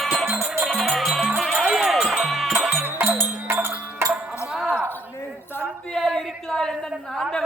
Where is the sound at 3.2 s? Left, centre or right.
Right.